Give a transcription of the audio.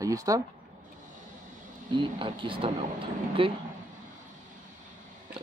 Ahí está. Y aquí está la otra, ¿ok?